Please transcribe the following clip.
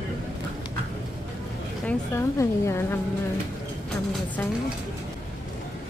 Sáng sớm thì giờ 5 giờ sáng.